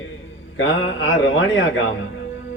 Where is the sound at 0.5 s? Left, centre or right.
Left.